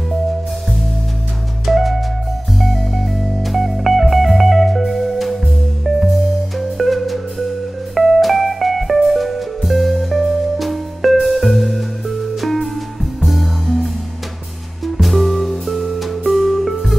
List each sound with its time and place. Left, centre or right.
1.7 s music: centre
6.8 s music: centre
15.0 s music: centre